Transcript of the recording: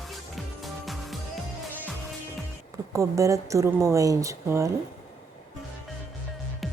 ఇప్పుడు కొబ్బరి తురుము వేయించుకోవాలి.